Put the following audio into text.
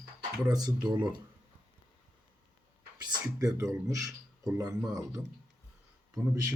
Burası dolu. Pislikle dolmuş. Kullanma aldım. Bunu bir